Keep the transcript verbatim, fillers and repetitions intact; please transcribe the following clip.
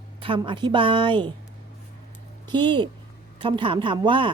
คำอธิบาย ที่คำถามถามว่า